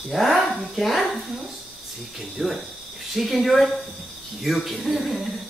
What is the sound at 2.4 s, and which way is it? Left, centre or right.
Speech, centre.